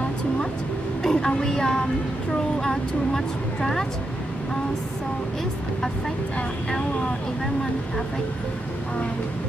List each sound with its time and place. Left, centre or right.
1.0 s speech: centre